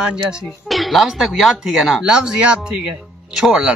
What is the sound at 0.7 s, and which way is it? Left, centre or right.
A man's voice, centre.